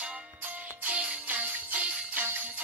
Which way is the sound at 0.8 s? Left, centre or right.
Right.